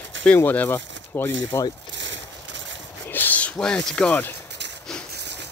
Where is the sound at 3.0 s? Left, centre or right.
Left.